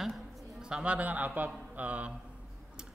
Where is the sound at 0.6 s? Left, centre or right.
Centre.